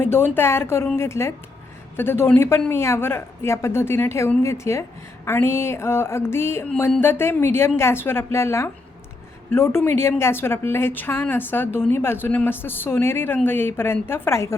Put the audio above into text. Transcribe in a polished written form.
मी दोन तयार करून घेतलेत, तर ते दोन्ही पण मी यावर या पद्धतीने ठेवून घेते आहे. आणि अगदी मंद ते मीडियम गॅसवर आपल्याला, low to medium गॅसवर आपल्याला हे छान असं दोन्ही बाजूने मस्त सोनेरी रंग येईपर्यंत फ्राय करून.